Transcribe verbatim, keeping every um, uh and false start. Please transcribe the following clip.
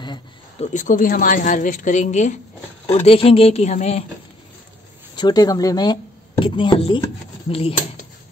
है। तो इसको भी हम आज हार्वेस्ट करेंगे और देखेंगे कि हमें छोटे गमले में कितनी हल्दी मिली है।